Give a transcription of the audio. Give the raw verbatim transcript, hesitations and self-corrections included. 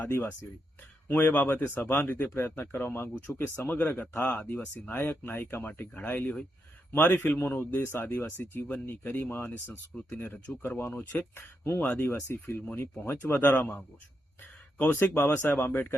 આદિવાસી હોય. હું એ બાબતે સભાન રીતે પ્રયત્ન કરવા માંગુ છું કે સમગ્ર કથા આદિવાસી નાયક નાયિકા માટે ઘડાયેલી હોય. મારી ફિલ્મોનો ઉદ્દેશ આદિવાસી જીવનની ગરિમા અને સંસ્કૃતિને રજૂ કરવાનો છે. હું આદિવાસી ફિલ્મોની પહોંચ વધારવા માંગુ છું. કૌશિક બાબા સાહેબ આંબેડકર.